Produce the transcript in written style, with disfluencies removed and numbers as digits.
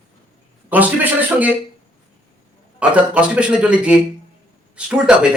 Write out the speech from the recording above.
কনস্টিপেশনের সঙ্গে, অর্থাৎ কনস্টিপেশনের জন্য যে স্টুলটা হয়ে থাকে।